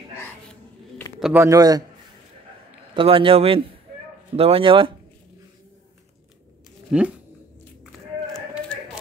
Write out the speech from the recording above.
Tất bao nhiêu rồi? Tất bao nhiêu Min? Tất bao nhiêu ấy? Ừ?